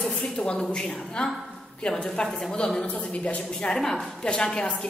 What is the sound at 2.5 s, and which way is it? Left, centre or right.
A woman's voice, centre.